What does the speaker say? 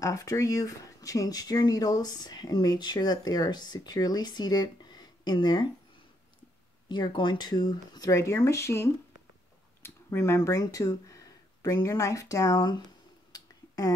After you've changed your needles and made sure that they are securely seated in there, you're going to thread your machine, remembering to bring your knife down.